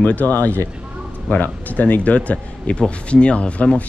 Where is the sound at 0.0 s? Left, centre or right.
Left.